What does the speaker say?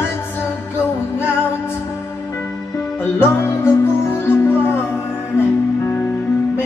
Lights are going out along the boulevard.